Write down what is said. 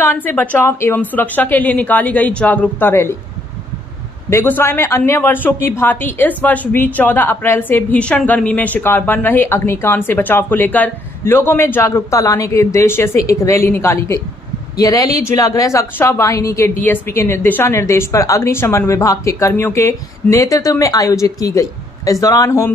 कांड से बचाव एवं सुरक्षा के लिए निकाली गई जागरूकता रैली। बेगूसराय में अन्य वर्षों की भांति इस वर्ष भी 14 अप्रैल से भीषण गर्मी में शिकार बन रहे अग्निकांड से बचाव को लेकर लोगों में जागरूकता लाने के उद्देश्य से एक रैली निकाली गई। यह रैली जिला गृह सुरक्षा वाहिनी के डीएसपी के दिशा निर्देश पर अग्निशमन विभाग के कर्मियों के नेतृत्व में आयोजित की गई। इस दौरान होम